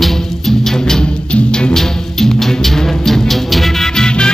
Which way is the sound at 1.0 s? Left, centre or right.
Left.